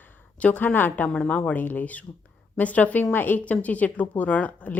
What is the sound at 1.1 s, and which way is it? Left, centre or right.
A woman's voice, left.